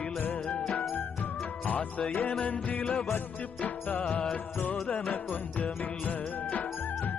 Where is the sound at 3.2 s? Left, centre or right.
Left.